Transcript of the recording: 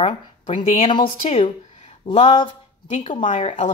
Bring the animals too. Love, Dinkelmeyer